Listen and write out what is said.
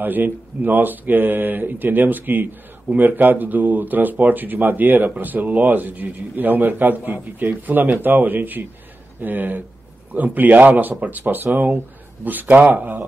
Nós entendemos que o mercado do transporte de madeira para celulose é um mercado que é fundamental a gente ampliar a nossa participação, buscar.